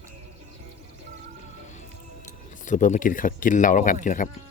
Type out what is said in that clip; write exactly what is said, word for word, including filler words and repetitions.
สุเปอร์มากินข้าวกินเหล้าแล้วกันกินนะครับ